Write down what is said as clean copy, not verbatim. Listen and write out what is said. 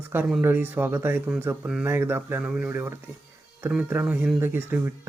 नमस्कार मंडळी, स्वागत आहे तुमचं पुन्हा एकदा आपल्या नवीन व्हिडिओवरती. तर मित्रांनो, हिंद केसरी विठ्ठल.